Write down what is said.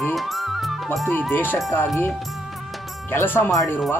ಮತ್ತು ಈ ದೇಶಕ್ಕಾಗಿ ಕೆಲಸ ಮಾಡಿರುವ.